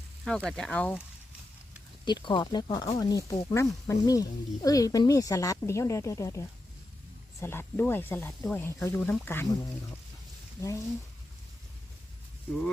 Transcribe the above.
เฮาก็จะเอาติดขอบแล้วก็เอาอันนี้ปลูกน้ำมันมี จังดี เอ้ย มันมีสลัด เดี๋ยวเดี๋ยวเดี๋ยวเดี๋ยวเดี๋ยว สลัดด้วย สลัดด้วย ให้เขาอยู่นำกัน บ่ได้หรอก ไง โอ้